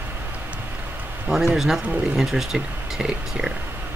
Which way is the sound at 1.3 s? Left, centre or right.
Centre.